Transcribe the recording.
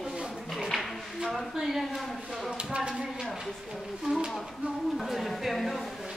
Jag var fri den dagen och körde upp vad det nu gör. 5 dagar.